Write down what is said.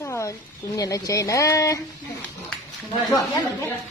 Kuv niam lawv tsev na.